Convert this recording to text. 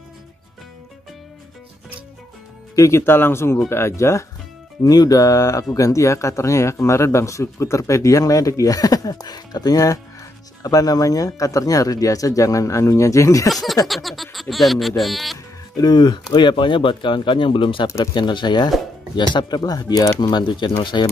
Oke, kita langsung buka aja. Ini udah aku ganti ya cutternya ya. Kemarin Bang Skuter Pedi yang ledek dia. Katanya apa namanya, cutternya harus biasa, jangan anunya aja yang biasa. Edan, edan. Aduh. Oh ya, pokoknya buat kawan-kawan yang belum subscribe channel saya, ya subscribe lah biar membantu channel saya.